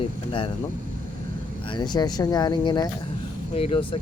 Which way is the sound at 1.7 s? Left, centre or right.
Centre.